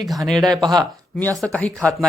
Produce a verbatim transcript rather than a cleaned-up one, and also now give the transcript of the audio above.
घाणेरडा आहे पहा, मी असं काही खात नाही.